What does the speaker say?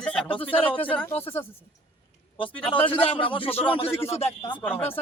Sir, hospital হচ্ছে না। Process আছে স্যার। আপনারা যদি হসপিটাল হচ্ছে না, আমরা সুনামগঞ্জ সদরও আমাদের দৃশ্যমান যদি কিছু দেখতাম জন্য কিছু করা আমরা। হয় না।